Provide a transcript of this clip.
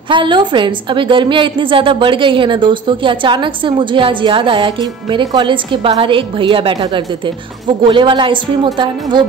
Hello friends, अभी गर्मियाँ इतनी ज़्यादा बढ़ गई है ना दोस्तों कि अचानक से मुझे आज याद आया कि मेरे कॉलेज के बाहर एक भैया बैठा करते थे। वो गोले वाला आइसक्रीम होता है ना, वो।